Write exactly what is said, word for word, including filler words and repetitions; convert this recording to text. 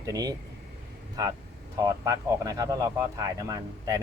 ตัวนี้ ถอดถอดปลั๊กออกนะครับ แล้วเราก็ถ่ายน้ำมันแต่